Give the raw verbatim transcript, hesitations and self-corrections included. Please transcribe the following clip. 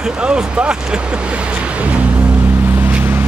Oh, bye.